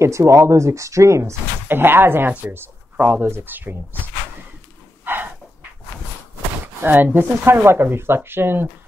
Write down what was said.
It to all those extremes. It has answers for all those extremes. And this is kind of like a reflection.